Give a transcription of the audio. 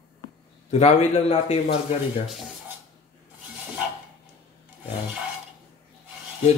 Tunawin lang natin yung margarine. Yan. Yun.